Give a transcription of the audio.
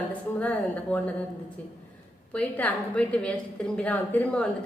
அந்த சிம்மு தான் இந்த ஃபோனில் தான் இருந்துச்சு. போயிட்டு அங்கே போயிட்டு வேஸ்ட்டு. திரும்பி தான் திரும்ப வந்துட்டு.